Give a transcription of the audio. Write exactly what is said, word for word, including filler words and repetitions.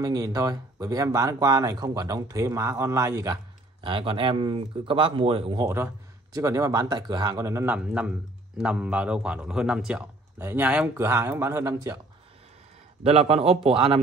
mươi nghìn thôi, bởi vì em bán qua này không còn đóng thuế má online gì cả. Đấy, còn em cứ các bác mua để ủng hộ thôi. Chứ còn nếu mà bán tại cửa hàng con này nó nằm nằm nằm vào đâu khoảng độ hơn năm triệu. Đấy, nhà em cửa hàng em bán hơn năm triệu. Đây là con Oppo A năm.